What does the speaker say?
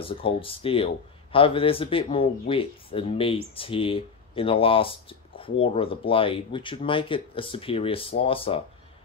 As a cold steel. However, there's a bit more width and meat here in the last quarter of the blade, which would make it a superior slicer.